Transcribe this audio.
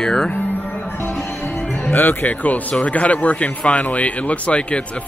Here. Okay, cool. So I got it working finally. It looks like it's a